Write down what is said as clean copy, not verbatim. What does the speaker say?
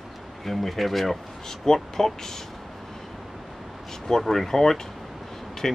Then we have our squat pots, squatter in height, 10